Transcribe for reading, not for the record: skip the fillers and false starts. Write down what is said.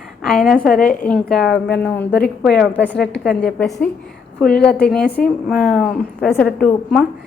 అయినా సరే ఇంకా మనం దొరికిపోయాం పెసరట్టుకు అని చెప్పేసి ఫుల్గా తినేసి పెసరట్టు ఉప్మా.